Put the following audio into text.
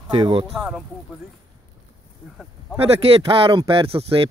Volt. Három púpozik. Hát de 2-3 perc a szép.